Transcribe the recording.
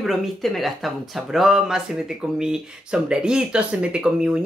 Bromista, me gasta mucha broma, se mete con mi sombrerito, se mete con mi uñita.